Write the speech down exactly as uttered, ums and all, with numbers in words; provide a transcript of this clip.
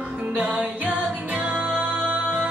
Да ягня.